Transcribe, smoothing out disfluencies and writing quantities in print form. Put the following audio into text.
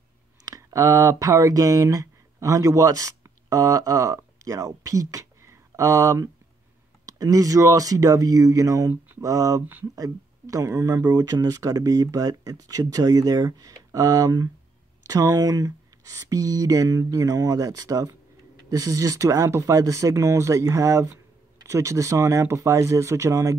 Power gain, 100 watts, you know, peak. And these are all CW, you know, I don't remember which one this got to be, but it should tell you there. Tone, speed, and, you know, all that stuff. This is just to amplify the signals that you have. Switch this on, amplifies it, switch it on.